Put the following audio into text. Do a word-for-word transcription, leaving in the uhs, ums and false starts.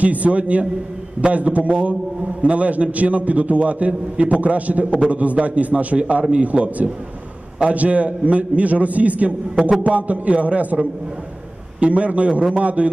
Який сьогодні дасть допомогу належним чином підготувати і покращити обороноздатність нашої армії і хлопців. Адже між російським окупантом і агресором і мирною громадою.